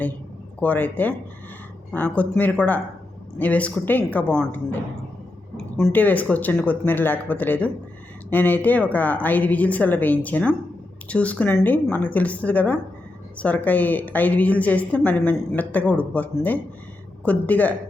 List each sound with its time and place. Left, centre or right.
0.6 s a woman's voice: centre